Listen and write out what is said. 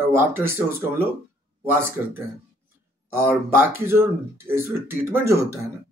Water से उसको हम लोग वॉश करते हैं। और बाकी जो इसमें ट्रीटमेंट जो होता है ना।